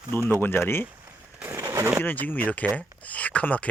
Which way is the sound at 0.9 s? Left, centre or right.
Right.